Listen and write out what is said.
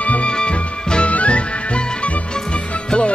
Hello.